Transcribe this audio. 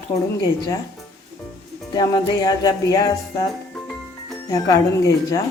फोडून घ्यायच्या. त्यामध्ये ह्या ज्या बिया असतात ह्या काढून घ्यायच्या.